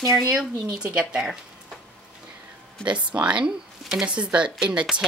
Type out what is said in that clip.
Near you, you need to get there. This one, and this is in the